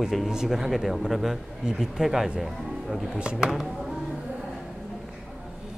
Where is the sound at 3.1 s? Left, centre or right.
Centre.